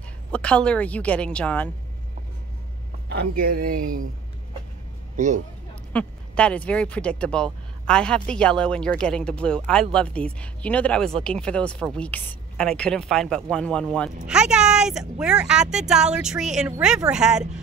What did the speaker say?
What color are you getting, John? I'm getting blue. That is very predictable. I have the yellow and you're getting the blue. I love these. You know that I was looking for those for weeks and I couldn't find but one, one, one. Hi guys, we're at the Dollar Tree in Riverhead.